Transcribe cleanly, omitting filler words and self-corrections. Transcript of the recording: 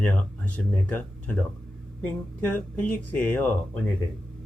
안녕하십니까. 총독 핑크 펠릭스예요. 오늘은.